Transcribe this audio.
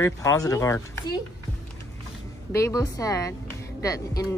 Very positive art. See? Bebo said that in